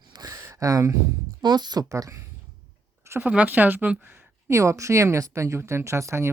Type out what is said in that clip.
Było super. Szefowa chciała, żebym miło, przyjemnie spędził ten czas, a nie